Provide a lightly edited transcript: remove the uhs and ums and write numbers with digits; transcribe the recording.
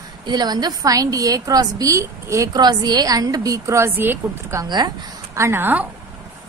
இதுல வந்து find A cross B, A cross A and B cross A கொடுத்துருக்காங்க. ஆனா